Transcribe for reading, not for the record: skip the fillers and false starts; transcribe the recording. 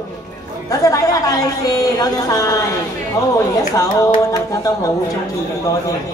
多謝大家大利是，多謝晒。好，嚟一首大家都好中意嘅歌添。